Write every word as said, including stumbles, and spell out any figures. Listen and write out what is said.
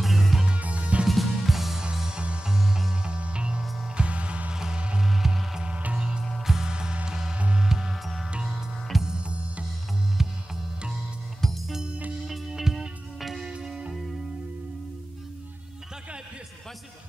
Такая песня. Спасибо.